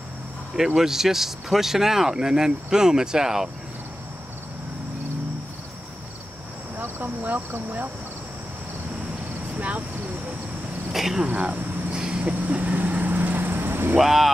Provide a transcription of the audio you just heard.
It was just pushing out, and then boom, it's out. Welcome, welcome, welcome. Its mouth's moving. God. Wow.